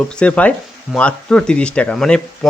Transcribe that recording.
সর্ষে ফ্রাই মাত্র 30 টাকা, মানে।